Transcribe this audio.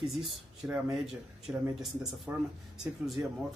Fiz isso, tirei a média assim dessa forma. Sempre usei a moto.